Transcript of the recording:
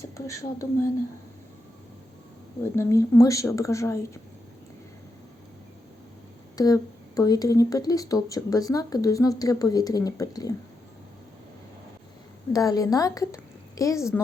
Це прийшла до мене. Видно, миші ображають. Три повітряні петлі, стовпчик без накиду і знов три повітряні петлі. Далі накид і знов.